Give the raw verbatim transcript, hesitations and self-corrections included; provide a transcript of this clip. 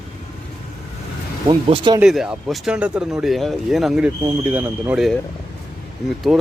ಒಂದು bus stand ಇದೆ. ಆ ಬಸ್ ಸ್ಟ್ಯಾಂಡ್ ಹತ್ರ ನೋಡಿ ಏನು ಅಂಗಡಿ ಇಟ್ಕೊಂಡ್ಬಿಟ್ಟಿದ್ದಾನಂತ ನೋಡಿ, ನಿಮಗೆ ತೋರಿಸ್.